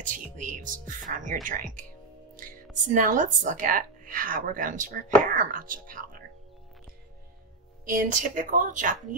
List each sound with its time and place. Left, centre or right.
0.0 s speech: right
7.9 s speech: right